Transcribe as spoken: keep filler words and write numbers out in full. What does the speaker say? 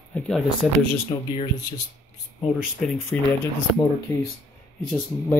Like, like I said, there's just no gears. It's just motor spinning freely. I did this motor case is just laying.